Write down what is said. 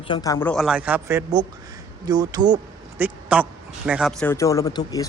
ช่องทางบนโลกออนไลน์ครับ Facebook YouTube TikTok นะครับเซลโจรถบรรทุกอี